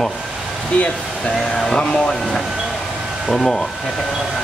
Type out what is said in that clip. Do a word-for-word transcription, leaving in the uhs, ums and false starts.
This uh, one more inside. One more.